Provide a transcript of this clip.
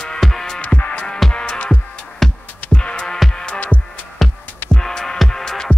(no speech)